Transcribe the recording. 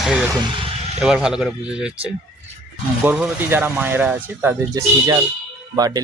এই দেখুন, এবার ভালো করে বোঝা যাচ্ছে। গর্ভবতী যারা মায়েরা আছে তাদের যে সিজার বা।